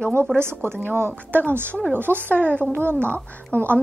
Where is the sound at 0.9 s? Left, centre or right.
Right.